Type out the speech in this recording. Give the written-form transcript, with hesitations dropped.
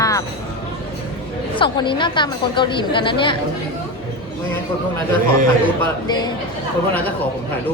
พสองคนนี้หน้าตาเหมือนคนเกาหลีเหมือนกันนะเนี่ย ไม่งั้นคนพวกนั้นจะขอถ่ายรูปป่ะ เด คนพวกนั้นจะขอผมถ่ายรูป